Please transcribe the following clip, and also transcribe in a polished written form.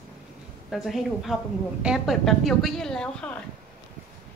เราจะให้ดูภาพรวมๆแอร์เปิดแป๊บเดียวก็เย็นแล้วค่ะ